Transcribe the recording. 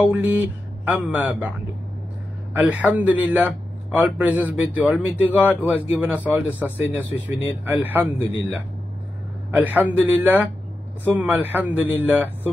Qawli amma ba'du. Alhamdulillah, all praises be to Almighty God who has given us all the sustenance which we need. Alhamdulillah. Alhamdulillah, thumma alhamdulillah,